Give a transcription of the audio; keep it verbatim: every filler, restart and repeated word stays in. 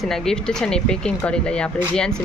Gift છે ને એ packing કરી લઈએ આપણે. જીયાન્સી.